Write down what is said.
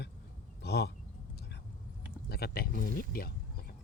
พอนะครับ แล้วก็แตะมือนิดเดียวนะครับ